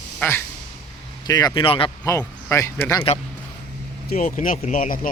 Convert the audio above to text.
อ่ะ โอเคครับพี่น้องครับเฮาไปเดินทางกลับ ที่โอขึ้นแนวขึ้นรอลัดรอ